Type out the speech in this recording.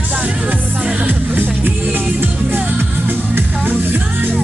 І добра.